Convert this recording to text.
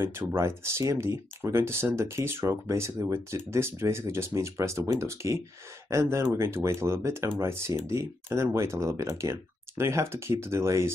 Going to write CMD. We're going to send the keystroke basically with this basically just means press the Windows key, and then we're going to wait a little bit and write CMD, and then wait a little bit again. Now you have to keep the delays.